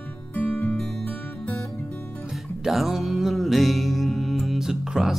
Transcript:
Down the lanes, across.